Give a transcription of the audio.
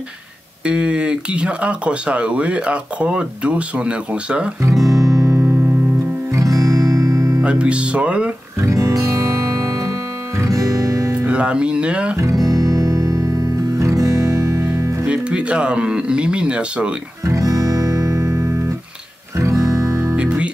E kijan akò sa yo ye? Akò do sonnen konsa. Epi sòl, la minè, epi mi minè, sorry. Epi.